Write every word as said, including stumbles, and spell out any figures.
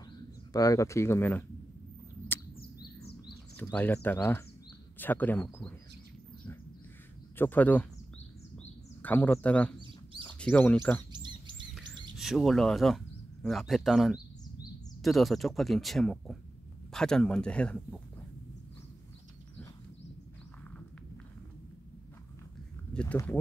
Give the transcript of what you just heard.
빨갛게 익으면은 또 말렸다가 차 끓여 먹고 그래요. 쪽파도 가물었다가 비가 오니까 쑥 올라와서 앞에 따는 뜯어서 쪽파김치 해 먹고 파전 먼저 해서 먹고. 이제 또.